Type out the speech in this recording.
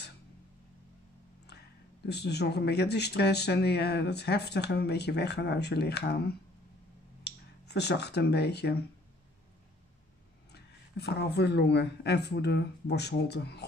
Dus dan zorg een beetje dat die stress en dat heftige een beetje weggaat uit je lichaam. Verzacht een beetje. En vooral voor de longen en voor de borstholte.